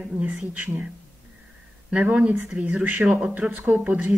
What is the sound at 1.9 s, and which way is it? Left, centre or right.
A man's voice, centre.